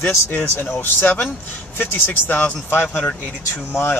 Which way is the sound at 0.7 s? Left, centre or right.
Left.